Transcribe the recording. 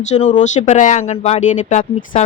ગ્રામજનો રોષે ભરાયા. આંગણવાડી અને પ્રાથમિક શાળા.